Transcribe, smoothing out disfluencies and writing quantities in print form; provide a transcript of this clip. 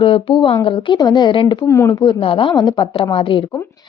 பூ வாங்குறதுக்கு இது வந்து 2 பூ 3 பூ இருந்தால் தான் வந்து பத்துற மாதிரி இருக்கும்.